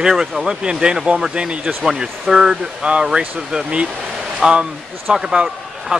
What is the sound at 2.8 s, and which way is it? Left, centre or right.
A man's voice, centre.